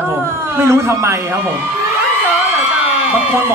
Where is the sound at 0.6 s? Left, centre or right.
Right.